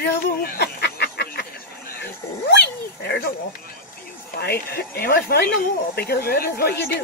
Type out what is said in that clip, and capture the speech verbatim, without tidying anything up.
Shovel. Whee! There's a wall. Find, you must find the wall because that is what you do.